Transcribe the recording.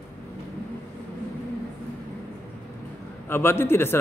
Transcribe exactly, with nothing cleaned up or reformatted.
Berarti tidak.